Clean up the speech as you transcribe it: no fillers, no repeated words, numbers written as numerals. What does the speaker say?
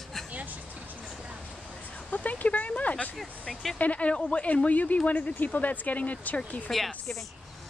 And she's teaching a class. Well, thank you very much. Okay, thank you. And will you be one of the people that's getting a turkey for Yes. Thanksgiving?